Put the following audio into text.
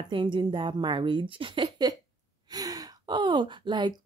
Attending that marriage. Oh, like.